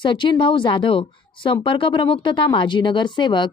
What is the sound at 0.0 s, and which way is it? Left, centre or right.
Speech, centre.